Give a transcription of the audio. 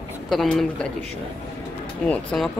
Сколько там нам ждать еще? Вот, сама.